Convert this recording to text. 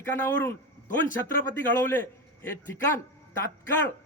ठिकाणावरून दोन छत्रपती घडवले. हे ठिकाण तात्काळ.